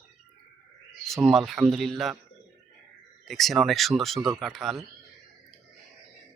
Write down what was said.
সুম্মা আলহামদুলিল্লাহ। দেখছেন অনেক সুন্দর সুন্দর কাঁঠাল।